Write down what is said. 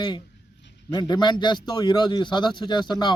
మేము డిమాండ్ చేస్తూ ఈరోజు ఈ సదస్సు చేస్తున్నాం.